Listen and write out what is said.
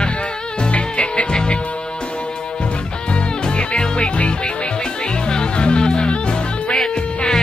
Yeah, man, wait. No. Grab the sign.